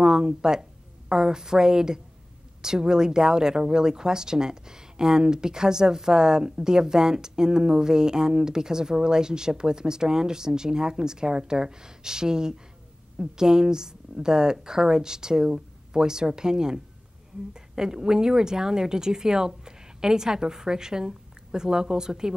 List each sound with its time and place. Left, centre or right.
0.0 s a woman's voice: centre